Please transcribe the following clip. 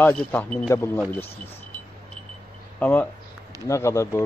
Sadece tahminde bulunabilirsiniz. Ama ne kadar doğru.